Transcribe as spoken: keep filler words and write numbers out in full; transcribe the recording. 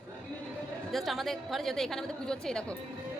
Just আমাদের ঘরে যেহেতু এখানে আমাদের পুজো হচ্ছে, এই দেখো।